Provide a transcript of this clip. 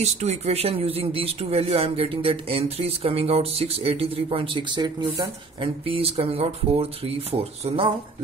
These two equation, using these two value, I am getting that N3 is coming out 683.68 Newton and P is coming out 434. So now